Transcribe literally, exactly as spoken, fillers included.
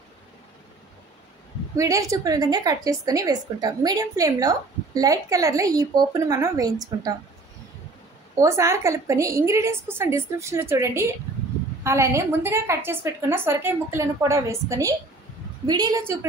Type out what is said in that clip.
వీడియోలు చూపిన విధంగా కట్ చేసుకుని వేసుకుంటాం. మీడియం ఫ్లేమ్లో లైట్ కలర్లో ఈ పోపును మనం వేయించుకుంటాం. ఓసారి కలుపుకొని ఇంగ్రీడియంట్స్ కోసం డిస్క్రిప్షన్లో చూడండి. అలానే ముందుగా కట్ చేసి పెట్టుకున్న సొరకాయ ముక్కలను కూడా వేసుకొని వీడియోలో చూపిన